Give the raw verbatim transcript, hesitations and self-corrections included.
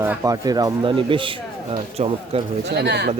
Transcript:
পাটের আমদানি বেশ চমৎকার হয়েছে। আমি আপনাদের।